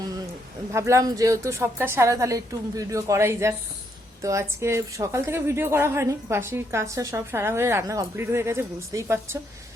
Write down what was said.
ভাবলাম যেহেতু সব কাজ সারা, তাহলে একটু ভিডিও করাই যাক। তো আজকে সকাল থেকে ভিডিও করা হয়নি, বাসি কাজটা সব সারা হয়ে রান্না কমপ্লিট হয়ে গেছে, বুঝতেই পারছো।